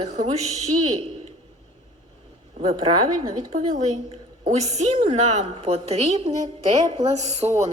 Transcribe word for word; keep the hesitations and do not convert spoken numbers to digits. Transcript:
Хрущі. Ви правильно відповіли. Усім нам потрібне тепле сонечко.